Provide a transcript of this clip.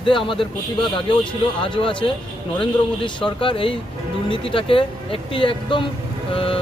আমাদের প্রতিবাদ আগেও ছিল, আজও আছে। নরেন্দ্র মোদীর সরকার এই দুর্নীতিটাকে একটি একদম